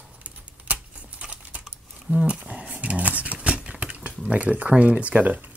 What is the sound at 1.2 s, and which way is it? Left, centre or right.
Typing, right.